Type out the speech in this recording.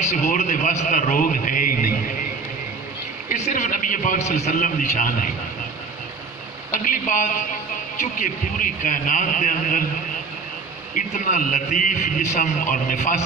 کسے ہور دے وس دا روگ ہے ہی نہیں۔ ایہہ صرف نبی پاک صلی اللہ علیہ وسلم دی شان ہے۔ اگلی بات، چونکہ پوری کائنات دے اندر اتنا لطیف جسم اور نفاست۔